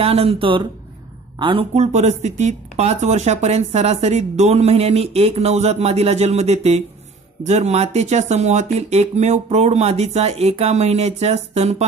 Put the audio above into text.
त्यानंतर अनुकूल परिस्थितीत 5 वर्षापर्यंत सरासरी 2 महिन्यांनी एक नवजात मादीला जन्म देते. जर मातेच्या समूहातील एकमेव प्रौढ मादीचा एका महिन्याच्या स्तनपान.